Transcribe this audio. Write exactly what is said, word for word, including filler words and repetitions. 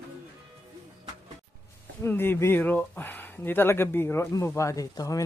Hindi biro. Hindi talaga biro ang baba dito.